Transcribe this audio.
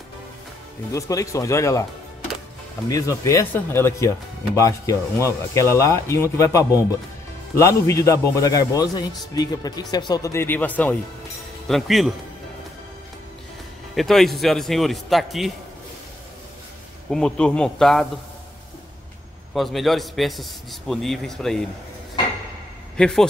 Tem duas conexões, olha lá. A mesma peça, ela aqui, ó, embaixo aqui, ó, uma, aquela lá e uma que vai pra bomba. Lá no vídeo da bomba da Garbosa a gente explica para que serve essa outra derivação aí. Tranquilo? Então é isso, senhoras e senhores. Tá aqui o motor montado com as melhores peças disponíveis para ele. Reforçando.